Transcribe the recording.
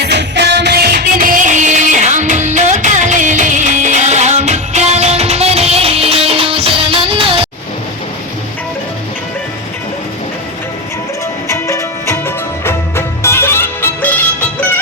చుట్టమైతినే ఆ ముల్లో కాలేలే ఆ ముత్యాలమ్మనే నన్ను శరణన్న.